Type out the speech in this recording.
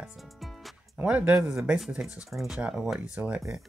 And what it does is it basically takes a screenshot of what you selected.